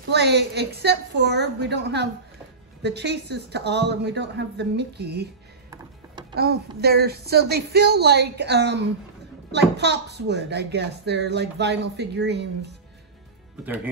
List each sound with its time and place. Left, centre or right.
0.1 s a child's voice: right
6.3 s a child's voice: right